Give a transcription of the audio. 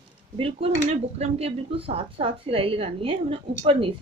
बिल्कुल हमने बुकरम के बिल्कुल साथ साथ सिलाई लगानी है, हमने ऊपर नहीं।